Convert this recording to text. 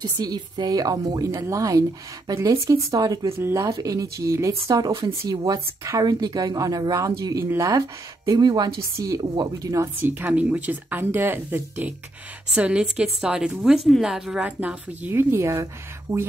To see if they are more in a line. But let's get started with love energy. Let's start off and see what's currently going on around you in love. Then we want to see what we do not see coming, which is under the deck. So let's get started with love right now for you, Leo. We